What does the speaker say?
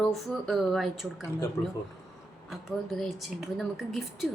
Proof അയച്ചു കൊടുക്കാൻ പറഞ്ഞു. അപ്പോൾ ഇത് കഴിച്ച് കഴിയുമ്പോൾ നമുക്ക് ഗിഫ്റ്റ്.